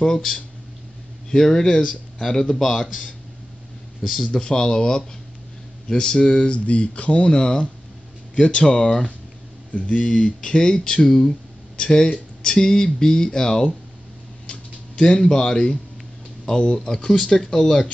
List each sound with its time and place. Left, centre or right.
0.0 s speech: centre
4.0 s speech: centre
4.3 s speech: centre
7.2 s speech: left
14.4 s a sound: left
16.4 s speech: left